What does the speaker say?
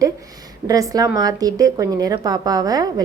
ட்ரெஸ்லாம் மாற்றிட்டு கொஞ்சம் நேரம் பாப்பாவை.